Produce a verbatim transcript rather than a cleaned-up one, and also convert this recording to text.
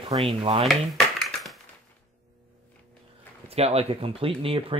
Neoprene lining. It's got like a complete neoprene.